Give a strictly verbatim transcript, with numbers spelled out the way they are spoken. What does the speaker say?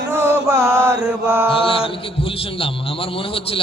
বারবার? তাহলে আমি কি ভুল শুনলাম? আমার মনে হচ্ছিল।